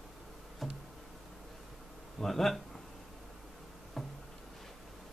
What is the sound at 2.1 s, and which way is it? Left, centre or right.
Speech, centre.